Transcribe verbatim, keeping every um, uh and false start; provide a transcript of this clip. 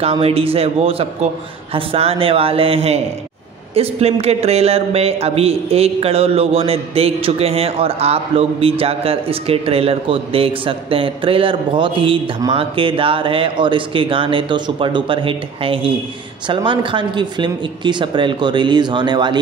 Comedy से वो सबको हंसाने वाले हैं। इस फिल्म के ट्रेलर में अभी एक करोड़ लोगों ने देख चुके हैं और आप लोग भी जाकर इसके ट्रेलर को देख सकते हैं। ट्रेलर बहुत ही धमाकेदार है और इसके गाने तो super duper hit हैं ही। सलमान खान की फिल्म इक्कीस अप्रैल को रिलीज़ होने वाली।